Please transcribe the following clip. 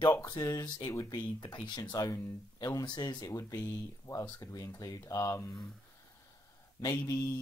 Doctors, it would be the patient's own illnesses, it would be, what else could we include? Maybe